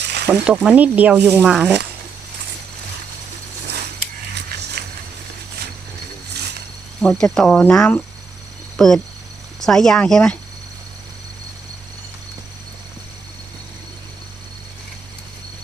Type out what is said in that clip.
ฝนตกมานิดเดียวยุงมาแล้ว เราจะต่อน้ำ เปิด สายยางใช่ไหม